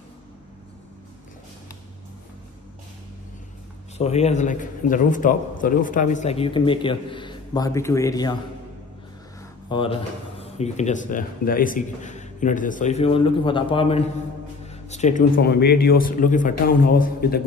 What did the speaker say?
So here's like the rooftop. The rooftop is like you can make your barbecue area, or you can just the AC unit. So if you're looking for the apartment, stay tuned for my videos. Looking for townhouse with the